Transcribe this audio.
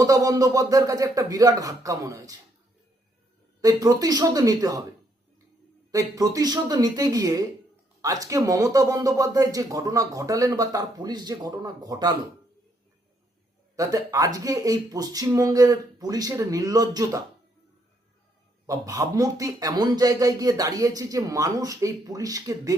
মমতা বন্দ্যোপাধ্যায়ের কাছে একটা বিরাট ধাক্কা মনে হয়েছে, তাই প্রতিশোধ নিতে হবে। তাই প্রতিশোধ নিতে গিয়ে আজকে মমতা বন্দ্যোপাধ্যায় যে ঘটনা ঘটালেন বা তার পুলিশ যে ঘটনা ঘটালো, তাতে আজকে এই পশ্চিমবঙ্গের পুলিশের নির্লজ্জতা বা ভাবমূর্তি এমন জায়গায় গিয়ে দাঁড়িয়েছে যে মানুষ এই পুলিশকে।